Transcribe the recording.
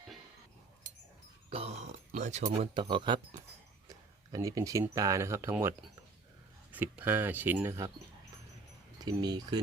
ก็มาชมกันต่อครับ อันนี้เป็นชิ้นตานะครับ ทั้งหมด 15 ชิ้นนะครับ ที่มีขึ้น